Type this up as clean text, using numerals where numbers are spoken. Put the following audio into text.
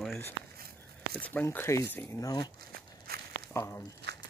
It's been crazy, you know?